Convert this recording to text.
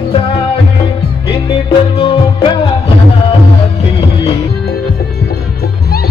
Kini terluka hati.